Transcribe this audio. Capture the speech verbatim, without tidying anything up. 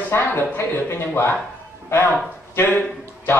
Sáng được, thấy được cái nhân quả, phải không? Chứ trời.